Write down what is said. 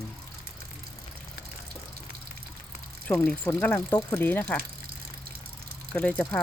ช่วงนี้ฝนกำลังตกพอดีนะคะ ก็เลยจะพา